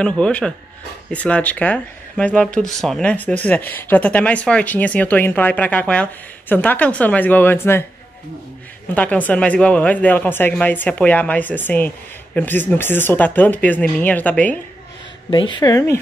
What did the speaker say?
Roxo, ó. Esse lado de cá, mas logo tudo some, né? Se Deus quiser. Já tá até mais fortinha, assim, eu tô indo pra lá e pra cá com ela. Você não tá cansando mais igual antes, né? Não tá cansando mais igual antes, daí ela consegue mais se apoiar mais, assim. Eu não preciso soltar tanto peso em mim, ela já tá bem, bem firme.